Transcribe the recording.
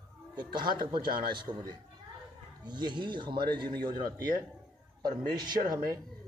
कि कहाँ तक पहुँचाना इसको मुझे। यही हमारे जीवन योजना होती है। परमेश्वर हमें।